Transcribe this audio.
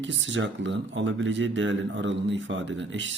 Sıcaklığın alabileceği değerlerin aralığını ifade eden eşit.